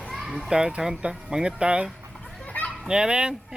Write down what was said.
딸, 작은 딸, 막내딸. 예렌.